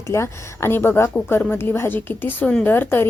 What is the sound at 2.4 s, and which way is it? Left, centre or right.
Speech, centre.